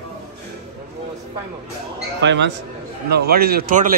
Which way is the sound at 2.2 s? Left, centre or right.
Right.